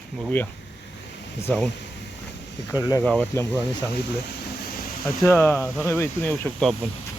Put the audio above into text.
बघूया जाऊन. इकडल्या गावातल्या मुलांनी सांगितलं. अच्छा, सगळे इथून येऊ शकतो आपण.